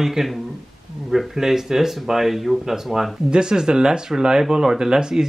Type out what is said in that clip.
You can replace this by u plus 1. This is the less reliable or the less easy.